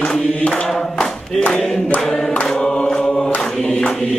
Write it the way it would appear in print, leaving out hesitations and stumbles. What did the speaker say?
In de gloria.